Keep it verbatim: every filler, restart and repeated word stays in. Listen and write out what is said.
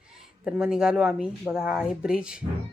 तर मग निघालो आम्ही. बघा, हा आहे ब्रिज.